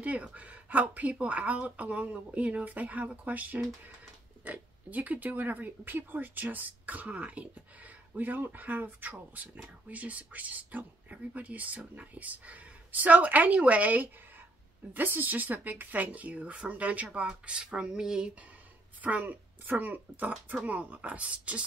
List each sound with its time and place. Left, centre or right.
0.0 s speech: right
8.2 s speech: right
17.5 s a sound: centre
18.9 s speech: right